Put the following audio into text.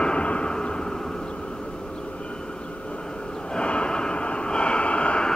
(no speech)